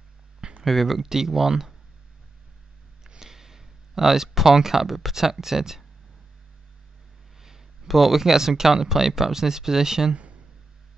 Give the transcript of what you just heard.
Maybe rook d1. Now this pawn can't be protected. But we can get some counterplay perhaps in this position.